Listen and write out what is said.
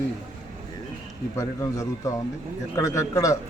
ఈ పర్యటన జరుగుతూ ఉంది. ఎక్కడికక్కడ.